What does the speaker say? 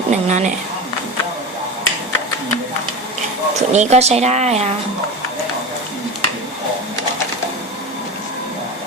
หนึ่งนะเนี่ย สูตรนี้ก็ใช้ได้นะ